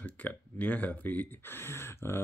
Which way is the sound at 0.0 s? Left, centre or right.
Left.